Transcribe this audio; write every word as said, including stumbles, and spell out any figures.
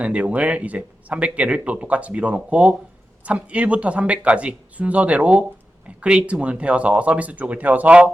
내용을 이제 삼백 개를 또 똑같이 밀어놓고 삼, 일부터 삼백까지 순서대로 create 문을 태워서 서비스 쪽을 태워서.